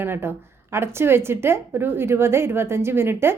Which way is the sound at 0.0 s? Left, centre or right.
Right.